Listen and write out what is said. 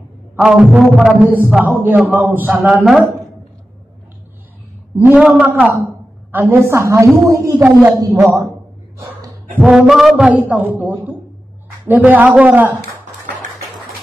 Ha'u fó parabéns ba ha'u-nia maun Xanana. Nia maka hanesan ai-hun ida iha Timor. Fó maan ba ita hotu-hotu. Ne'ebé agora.